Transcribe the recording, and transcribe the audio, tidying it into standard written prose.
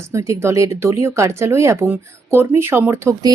রাজনৈতিক দলের দলীয় কার্যালয় এবং কর্মী সমর্থকদের।